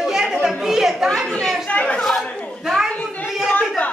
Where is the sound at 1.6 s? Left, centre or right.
Left.